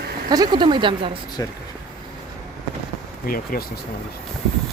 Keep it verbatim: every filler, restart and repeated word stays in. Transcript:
Кажи, куди ми йдемо зараз? Церковь. Я крестный становлюсь.